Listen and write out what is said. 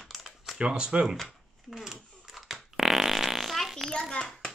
Do you want a spoon? No. It's like a yogurt.